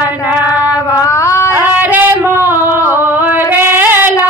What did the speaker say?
अरे मोरे।